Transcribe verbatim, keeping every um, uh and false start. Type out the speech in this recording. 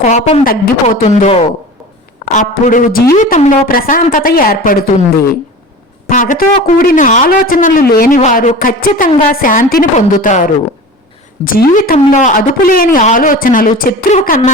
కోపం తగ్గిపోతుందో అప్పుడు జీవితంలో ప్రశాంతత ఏర్పడుతుంది. పగతో కూడిన ఆలోచనలు లేనివారు ఖచ్చితంగా శాంతిని పొందుతారు. జీవితంలో అదుపులేని ఆలోచనలు శత్రువు కన్నా.